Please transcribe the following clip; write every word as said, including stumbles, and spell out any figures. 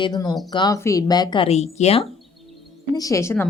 ചെയ്ത് നോക്കുക, ഫീഡ്ബാക്ക് അറിയിക്കുക. അതിനുശേഷം.